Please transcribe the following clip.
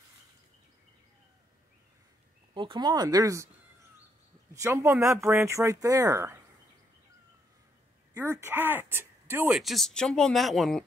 Well, come on. There's... Jump on that branch right there. You're a cat. Do it. Just jump on that one.